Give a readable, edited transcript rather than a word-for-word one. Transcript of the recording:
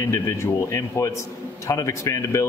Individual inputs, ton of expandability.